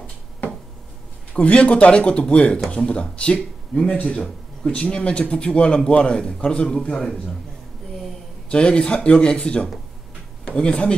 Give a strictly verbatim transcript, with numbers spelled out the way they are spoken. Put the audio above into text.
그럼 위에 것도 아래 것도 뭐예요? 다 전부 다. 직, 육면체죠. 그 직육면체 부피 구하려면 뭐 알아야 돼? 가로 세로 높이 알아야 되잖아. 네. 자, 여기 사, 여기 x죠. 여긴 삼이죠.